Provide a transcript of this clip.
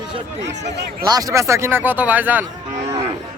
Last বেচা কিনা কত ভাইজান?